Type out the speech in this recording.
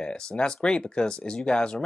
And that's great because, as you guys remember,